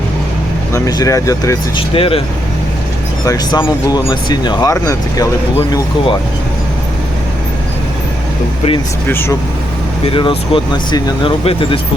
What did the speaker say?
На міжряддя 34. Так само було насіння гарне таке, але було мілковате. То, в принципі, щоб перерозход насіння не робити, десь.